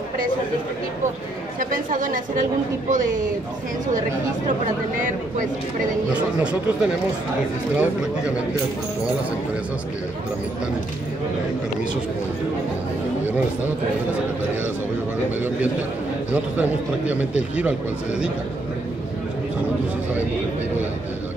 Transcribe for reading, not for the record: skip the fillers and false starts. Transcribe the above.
Empresas de este tipo, ¿se ha pensado en hacer algún tipo de censo, de registro para tener, pues, prevenido? Nosotros tenemos registrado prácticamente a todas las empresas que tramitan permisos con el gobierno del Estado a través de la Secretaría de Desarrollo Urbano y Medio Ambiente. Nosotros tenemos prácticamente el giro al cual se dedican. O sea, nosotros sí sabemos el giro de